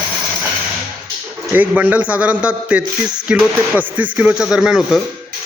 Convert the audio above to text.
एक बंडल साधारणतः 33 किलो ते 35 किलोच्या दरम्यान होतं.